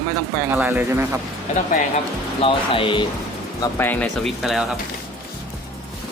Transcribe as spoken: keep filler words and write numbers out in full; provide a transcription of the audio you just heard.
ไม่ต้องแปลงอะไรเลยใช่ไหมครับ ไม่ต้องแปลงครับ เราใส่ เราแปลงในสวิตช์ไปแล้วครับ